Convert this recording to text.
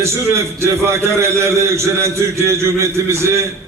Cesur ve cefakar ellerde yükselen Türkiye Cumhuriyetimizi.